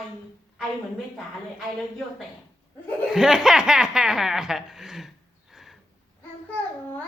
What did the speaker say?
ไอเหมือนแม่จ๋าเลย ไอแล้วเยี่ยวแตก แพมเพิร์สน้อย